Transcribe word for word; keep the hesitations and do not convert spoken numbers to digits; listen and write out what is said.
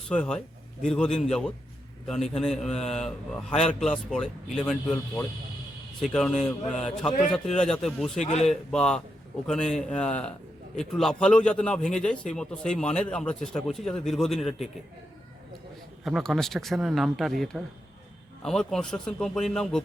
হয় দীর্ঘদিন যাবৎ, কারণ এখানে হায়ার ক্লাস পড়ে, ইলেভেন টুয়েলভ পড়ে, সে কারণে আহ, ছাত্রছাত্রীরা যাতে বসে গেলে বা ওখানে আহ, একটু লাফালেও যাতে না ভেঙে যায়, সেই মতো সেই মানের আমরা চেষ্টা করছি যাতে দীর্ঘদিন এটা টেকে। আপনার কনস্ট্রাকশনের নামটা আর ইয়েটা? আমার কনস্ট্রাকশন কোম্পানির নাম।